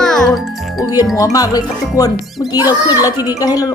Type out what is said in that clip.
โอ้เวียนหัวมากเลยครับทุกคน เมื่อกี้เราขึ้นแล้วทีนี้ก็ให้เรา